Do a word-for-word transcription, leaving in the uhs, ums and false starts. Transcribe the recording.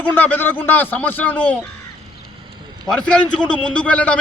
బెదరకుండా సమస్యలను పరిష్కరించుకుంటూ ముందుకు వెళ్ళడం.